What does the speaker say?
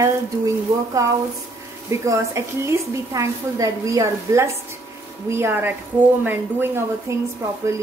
Doing workouts, because at least be thankful that we are blessed, we are at home and doing our things properly.